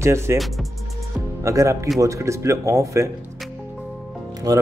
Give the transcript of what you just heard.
Feature से अगर आपकी वॉच का डिस्प्ले ऑफ है और।